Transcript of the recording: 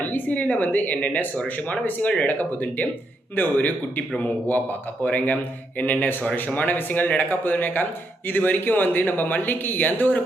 மல்லி சீரியலில் வந்து என்னென்ன சுவாரஸ்யமான விஷயங்கள் நடக்க போகுதுன்ட்டு இந்த ஒரு குட்டி ப்ரொமோவாக பார்க்க போகிறேங்க. என்னென்ன சுவாரஸ்யமான விஷயங்கள் நடக்க போகுதுனாக்கா, இது வரைக்கும் வந்து நம்ம மல்லிக்கு எந்த ஒரு